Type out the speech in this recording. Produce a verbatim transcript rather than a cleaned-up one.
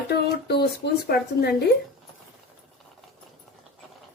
Two two spoons పడుతుందండి.